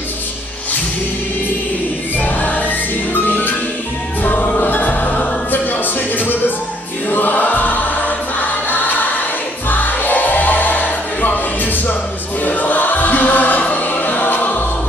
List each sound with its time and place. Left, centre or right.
2.1 s music: left
7.1 s choir: left
8.4 s music: left